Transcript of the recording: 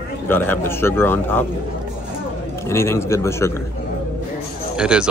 You got to have the sugar on top. Anything's good with sugar. It is